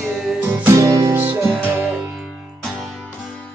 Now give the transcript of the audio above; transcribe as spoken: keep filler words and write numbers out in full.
Sunshine.